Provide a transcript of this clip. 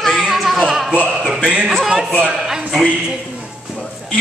Band called But. The band is called But, and we.